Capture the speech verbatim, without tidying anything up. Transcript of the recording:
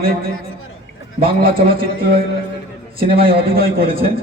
অনেক বাংলা চলচ্চিত্র সিনেমায় অভিনয় করেছেন।